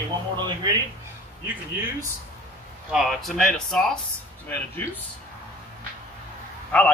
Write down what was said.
One more little ingredient. You can use tomato sauce, tomato juice. I like